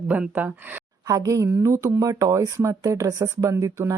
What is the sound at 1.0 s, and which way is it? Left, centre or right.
Speech, right.